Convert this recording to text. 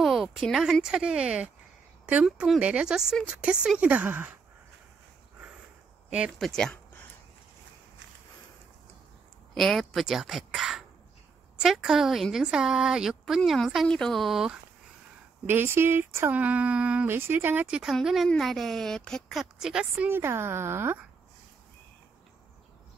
비나 한 차례 듬뿍 내려줬으면 좋겠습니다. 예쁘죠? 예쁘죠, 백합. 찰커 인증사 6분 영상으로 매실청 매실장아찌 담그는 날에 백합 찍었습니다.